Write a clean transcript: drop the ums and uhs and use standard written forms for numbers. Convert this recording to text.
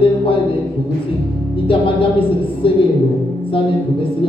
Kwalendlu ukuthi itamatamise isisekelo salendlu bese.